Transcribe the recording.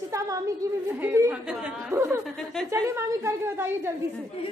सीता मामी की भी बिकली। चलिए मामी करके बताइए जल्दी से।